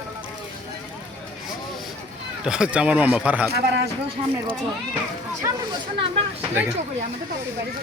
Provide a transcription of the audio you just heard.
এটা হচ্ছে আমার মামা ফারহাদ। আবার আসবো সামনের বছর। দেখেন। আমাদের।